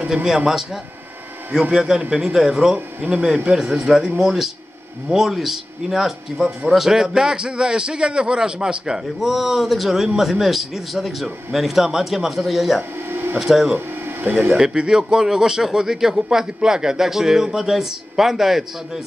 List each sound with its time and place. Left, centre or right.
0.1 s speech: centre
1.5 s a man's voice: centre
9.2 s a man's voice: centre
13.1 s a sound: right
13.4 s a man's voice: centre
13.7 s a sound: right
14.5 s speech: centre